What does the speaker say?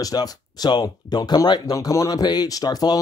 Stuff. So don't come on my page, start following.